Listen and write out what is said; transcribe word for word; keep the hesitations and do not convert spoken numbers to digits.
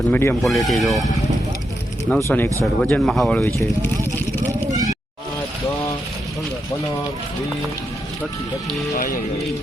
Medium quality જો, નવસો ને એકસઠ, વજનમાં હાવળવી છે. પાંચ, દસ, પંદર, વીસ, પચીસ, પચીસ.